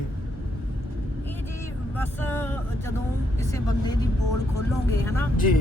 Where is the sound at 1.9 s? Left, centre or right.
Centre.